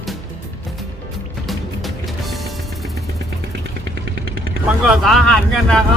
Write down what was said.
มันก็สาหัสกันนะครับ